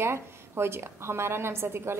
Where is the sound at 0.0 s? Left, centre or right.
Right.